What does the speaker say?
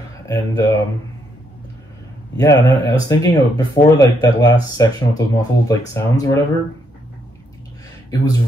And yeah, and I was thinking of before like that last section with those muffled like sounds or whatever, it was